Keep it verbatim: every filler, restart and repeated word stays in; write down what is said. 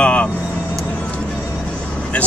Um,